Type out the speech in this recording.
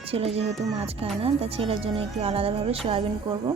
ছেলে যেহেতু মাছ খায় না, তা ছেলের জন্য একটু আলাদাভাবে সয়াবিন করব।